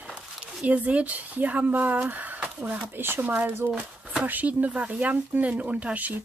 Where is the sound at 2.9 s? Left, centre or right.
Right.